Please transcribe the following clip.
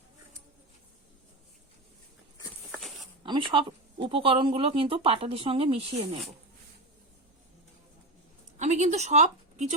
আমি সব উপকরণগুলো কিন্তু পাটালির সঙ্গে মিশিয়ে নেব। আমি কিন্তু সব কিছু।